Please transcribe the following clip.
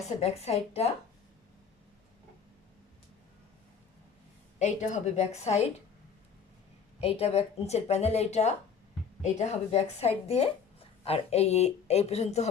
আছে ব্যাক সাইডটা, এইটা হবে ব্যাক সাইড, এইটা ব্যাক নিচের প্যানেল, এইটা হবে ব্যাক সাইড দিয়ে, আর এই পর্যন্ত।